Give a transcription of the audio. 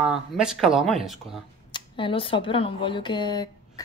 Mescola, mescola. Lo so, però non voglio che.